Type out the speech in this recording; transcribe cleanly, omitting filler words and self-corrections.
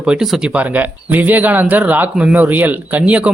போயிட்டு சுத்தி பாருங்க. விவேகானந்தர் rock memorial Kanyakumari.